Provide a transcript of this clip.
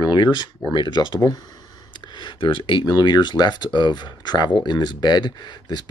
Millimeters or made adjustable. There's 8 millimeters left of travel in this bed. This